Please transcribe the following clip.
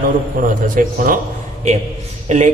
અનુરૂપ ખૂણો થશે ખૂણો F. એટલે.